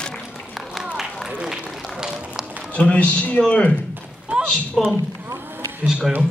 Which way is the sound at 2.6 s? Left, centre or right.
Left.